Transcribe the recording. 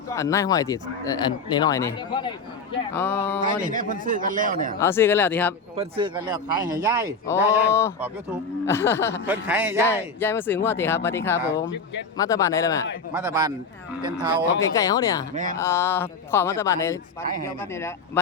อันนายห้อยติอันน้อยๆนี่อ๋อ ขายนี่ นี่เนี่ยเพิ่นซื้อกันแล้วเนี่ย เอาซื้อกันแล้วติครับ เพิ่นซื้อกันแล้วขายให้ยาย โอ้ ยายออก YouTube เพิ่นขายให้ยาย ยายมาซื้องัวติครับสวัสดีครับผม มาตะบ้านไหนล่ะแม่ มาแต่บ้านเจนเทา อ๋อใกล้ๆเฮาเนี่ย แม่น พ่อมาตะบ้านไหน ขายให้ นี่แหละ